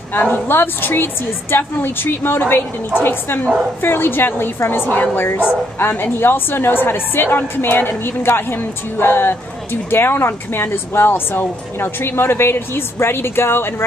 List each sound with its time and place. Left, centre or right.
0.1 s a woman's voice: left